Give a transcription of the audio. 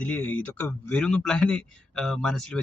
ഇതിൽ ഇതൊക്കെ വരുമെന്ന് പ്ലാന് മനസ്സിൽ.